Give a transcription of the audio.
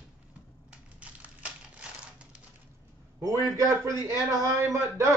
We've got for the Anaheim Ducks,